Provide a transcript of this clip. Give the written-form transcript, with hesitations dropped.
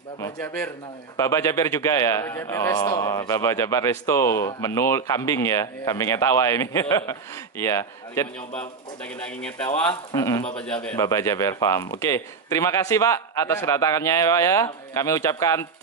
Baba Jaber namanya. Baba Jaber juga ya. Baba Jaber Resto. Oh, Baba Jaber Resto, menu kambing ya, kambing etawa ini. Iya. Jadi mencoba daging-daging etawa, Baba Jaber. Baba Jaber Farm. Oke, terima kasih Pak atas kedatangannya ya Pak ya. Kami ucapkan.